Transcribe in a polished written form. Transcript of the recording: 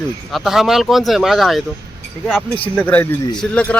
आता हा माल कोणचा आहे? मागा आहे तो? ठीक आहे, आपली शिल्लक राहिलेली आहे. शिल्लक.